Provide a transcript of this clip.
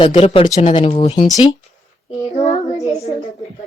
దగ్గర పడుచున్నదని ఊహించి ఏదో ఒక దేశం దగ్గర.